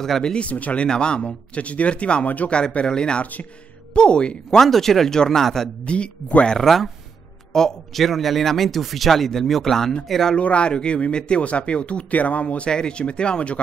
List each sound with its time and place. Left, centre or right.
0.2 s speech: left
0.5 s speech: left
0.8 s speech: left
2.2 s speech: left
2.9 s speech: left
4.6 s speech: centre
5.9 s speech: left
6.6 s speech: centre
7.5 s speech: centre
8.0 s speech: centre
10.3 s speech: left